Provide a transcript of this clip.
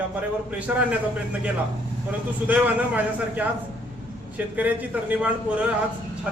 व्यापाऱ्यावर pressure आणण्याचा प्रयत्न केला, परंतु सुदैवानं माझ्यासारख्या आज शेतकऱ्याची तरणीबाण पोरं आज.